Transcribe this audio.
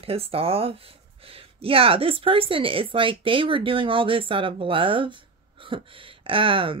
Pissed off. Yeah, this person is like, they were doing all this out of love.